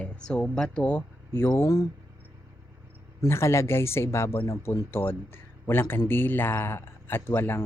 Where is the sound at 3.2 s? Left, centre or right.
Left.